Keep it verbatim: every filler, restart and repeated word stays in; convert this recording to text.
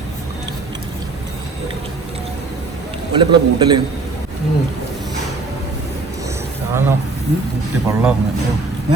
ഓലെപ്പോഴാ കൂട്ടല്? ആണോ? കൊള്ളാം.